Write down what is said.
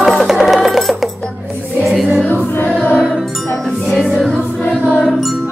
Da Princesa do Furadouro, da Princesa do Furadouro.